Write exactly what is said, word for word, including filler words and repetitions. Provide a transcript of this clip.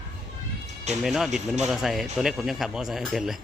เป็นไหมเนาะบิดเหมือนมอเตอร์ไซค์ตัวเล็กผมยังขับมอเตอร์ไซค์ไม่เป็นเลย